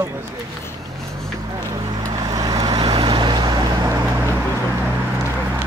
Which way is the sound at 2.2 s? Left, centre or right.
Right.